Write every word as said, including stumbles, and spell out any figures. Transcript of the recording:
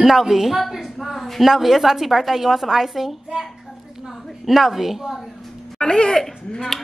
Novi. Novi, it's Auntie birthday. You want some icing? That cup is mine. Novi. On the hit.